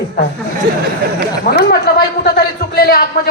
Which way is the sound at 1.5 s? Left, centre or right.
Left.